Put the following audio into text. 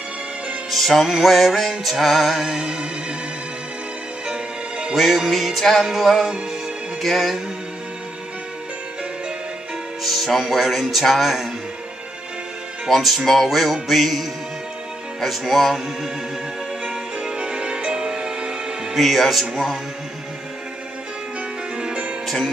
Somewhere in time, we'll meet and love again. Somewhere in time, once more we'll be as one, be as one.